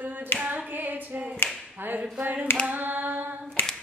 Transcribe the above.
ઝાંકે છે હર પળમાં.